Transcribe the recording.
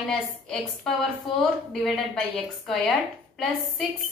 Minus x power 4 divided by x squared plus 6.